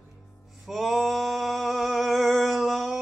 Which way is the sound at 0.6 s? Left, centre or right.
Centre.